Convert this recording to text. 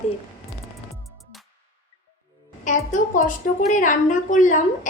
এত কষ্ট করে রান্না করলাম।